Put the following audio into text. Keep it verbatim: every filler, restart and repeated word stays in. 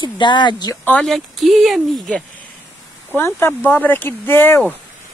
Cidade, olha aqui, amiga, quanta abóbora que deu.